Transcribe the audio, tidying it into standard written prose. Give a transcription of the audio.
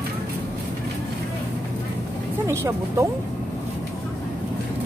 Saan siya butong?